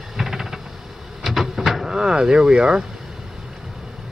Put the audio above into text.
Ah, there we are.